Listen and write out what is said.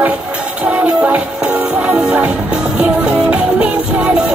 25, 25, you make me 25.